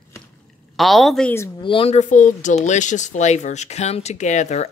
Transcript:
All these wonderful, delicious flavors come together.